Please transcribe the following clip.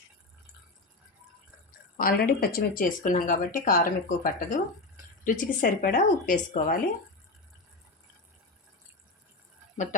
Already పచ్చిమిర్చి వేసుకున్నాం కాబట్టి కారం ఎక్కువ పట్టదు. రుచికి సరిపడా ఉప్పు వేసుకోవాలి. మొత్తం.